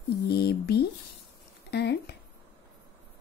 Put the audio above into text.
AB and